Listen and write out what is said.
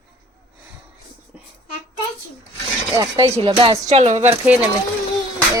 একটাই ছিল। একটাই ছিল, ব্যাস চলো এবার খেয়ে নেবে।